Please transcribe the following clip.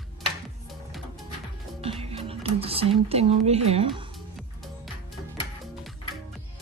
I'm gonna do the same thing over here.